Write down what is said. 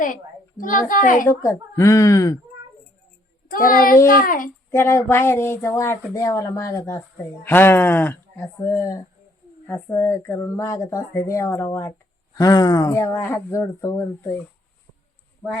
तुला काय? दुखत. हम्म. तुम्हाला काय? त्याला बाहेर यायचं वाट देवाला मागत असतंय. असं असं करून मागत असते देवाला वाट. देवा हात जोडतो म्हणतोय. बाहेर.